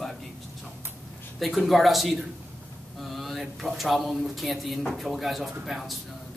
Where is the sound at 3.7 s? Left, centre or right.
Centre.